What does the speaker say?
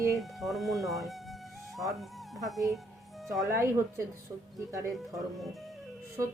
ধর্ম নয়, সৎভাবে চলাই হচ্ছে সত্যিকারের ধর্ম।